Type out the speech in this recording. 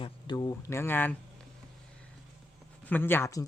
ดูเนื้องาน มันหยาบจ